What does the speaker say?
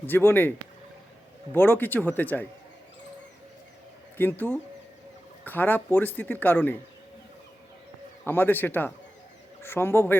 জীবনে বড় কিছু হতে চাই, কিন্তু খারাপ পরিস্থিতির কারণে আমাদের সেটা সম্ভব হয়ে।